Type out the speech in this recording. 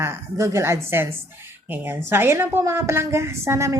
Google AdSense. Ngayon. So, ayan lang po mga palangga. Sana may